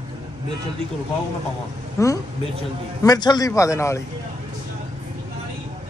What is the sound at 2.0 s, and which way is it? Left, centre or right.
A man's voice, centre.